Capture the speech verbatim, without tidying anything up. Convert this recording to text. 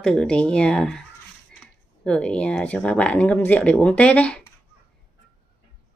Tử để gửi cho các bạn ngâm rượu để uống Tết đấy.